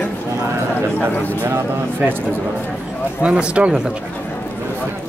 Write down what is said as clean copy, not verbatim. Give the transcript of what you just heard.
ना, स्टॉल घालतात.